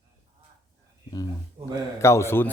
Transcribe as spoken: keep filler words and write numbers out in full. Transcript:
อืมเก้าศูนย์